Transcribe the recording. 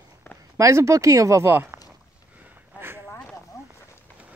Mais um pouquinho, vovó. Tá gelada a mão?